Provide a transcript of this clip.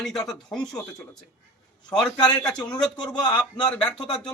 অর্থাৎ ধ্বংস হতে চলেছে। সরকারের কাছে অনুরোধ করব, আপনার ব্যর্থতার জন্য।